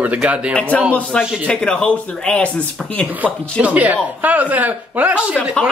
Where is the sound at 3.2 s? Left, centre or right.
Right.